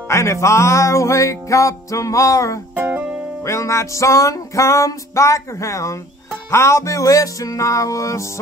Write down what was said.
And if I wake up tomorrow when that sun comes back around, I'll be wishing I was.